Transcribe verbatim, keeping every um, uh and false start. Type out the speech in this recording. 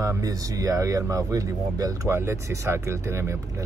Mezi a reyèlman vre, li wè yon bèl twalèt, se sa ke l te renmen.